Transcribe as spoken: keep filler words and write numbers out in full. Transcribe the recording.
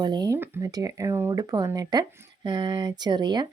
പോലെയും മറ്റേ ഉടുപ്പ് വന്നിട്ട് ചെറിയ.